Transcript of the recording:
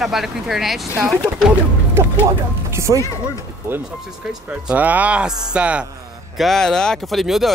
Trabalha com internet e tal. Eita porra, eita porra. Que foi? Foi, mano. Só pra vocês ficarem espertos. Nossa! Caraca, eu falei, meu Deus.